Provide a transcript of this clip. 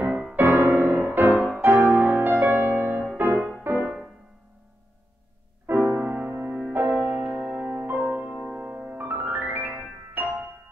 (no speech)